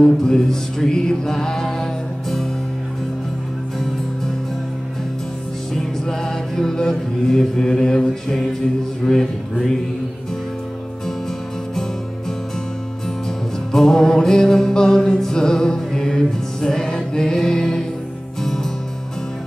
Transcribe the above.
Hopeless street light. Seems like you're lucky if it ever changes red to green. It's born in abundance of hurt and sadness.